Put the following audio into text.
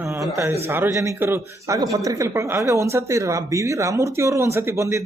ಅಂತ ಸಾರ್ವಜನಿಕರು ಆಗ ಪತ್ರಿಕೆಯಲ್ಲಿ ಆಗ ಒಂದ್ಸತಿ BV ರಾಮಮೂರ್ತಿಯವರು ಒಂದ್ಸತಿ ಬಂದಿದ್ದು.